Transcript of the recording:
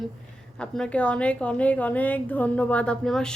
আপনাকে অনেক অনেক অনেক ধন্যবাদ। আপনি আমার।